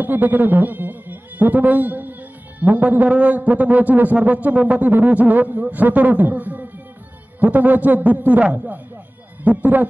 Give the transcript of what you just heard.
ডেকে নেব। প্রথমেই মোমবাতি ধরনের প্রথম হয়েছিল, সর্বোচ্চ মোমবাতি ধরিয়েছিল 17টি। প্রথম হয়েছে দীপ্তি রায়। দীপ্তি রায়।